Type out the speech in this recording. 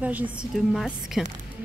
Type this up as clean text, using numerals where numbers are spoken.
Ici de masques.